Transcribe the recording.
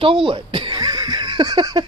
Stole it.